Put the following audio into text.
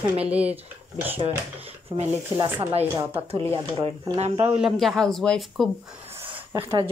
ফ্যামিলির বিষয়, ফ্যামিলি কিলা চালাইরা ওটা তুলিয়া ধরইন। মানে আমরা অইলাম গিয়া হাউস ওয়াইফ, খুব একটা।